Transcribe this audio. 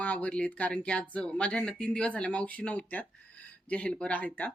आवरलेत, कारण की आज माझ्या 3 दिवस झाले मावशी नव्हत्यात, जे हेल्पर आहेत त्या.